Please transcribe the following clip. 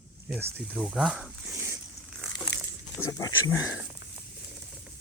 Jest i druga. Zobaczmy.